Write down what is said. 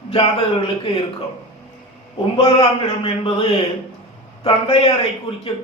ஜாதகர்களுக்கு இருக்கும். 9ஆம் இடம் என்பது தந்தையாரை குறிக்க.